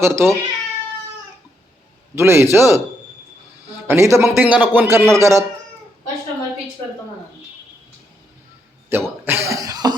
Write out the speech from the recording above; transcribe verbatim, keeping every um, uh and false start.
करतो. तुला यायचं आणि इथं मग धिंगाणा कोण करणार घरात? कस्टमर पिच करतो म्हणा. तेव्हा.